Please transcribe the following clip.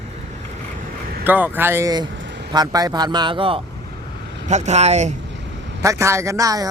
ก็ใครผ่านไปผ่านมาก็ ทักทาย ทักทายกันได้ครับ